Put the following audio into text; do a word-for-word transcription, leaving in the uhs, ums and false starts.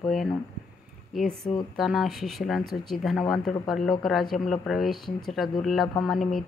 పోయెను. యేసు తన శిష్యులను చూచి, ధనవంతుడు పరలోక రాజ్యములో ప్రవేశించుట దుర్లభమని మీ.